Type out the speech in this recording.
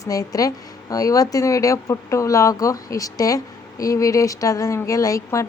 ಸ್ನೇಹಿತರೆ, ಇವತ್ತಿನ ವಿಡಿಯೋ ಪುಟ್ಟ ವ್ಲಾಗು ಇಷ್ಟೇ. ಈ ವಿಡಿಯೋ ಇಷ್ಟ ಆದರೆ ನಿಮಗೆ ಲೈಕ್ ಮಾಡಿ.